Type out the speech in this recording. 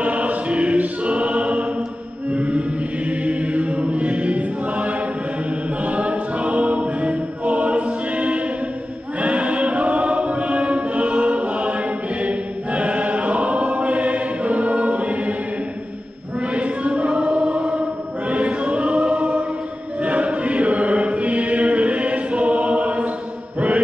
Us his Son, who yielded his life an atonement for sin, and opened the life gate that all may go in. Praise the Lord, praise the Lord, let the earth hear his voice. Praise